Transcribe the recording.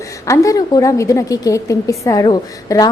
అందరూ కూడా మిథునకి కేక్ తినిపిస్తారు.